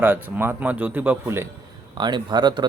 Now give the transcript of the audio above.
महाराज, महात्मा ज्योतिबा फुले आणि भारतरत्न.